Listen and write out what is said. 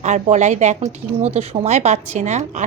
আর বলাইদা এখন ঠিক মতো সময় পাচ্ছে না। আর।